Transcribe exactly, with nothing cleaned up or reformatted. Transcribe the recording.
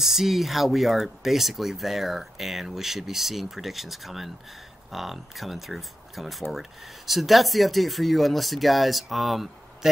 See how we are basically there, and we should be seeing predictions coming, um, coming through, coming forward. So that's the update for you unlisted guys. Um,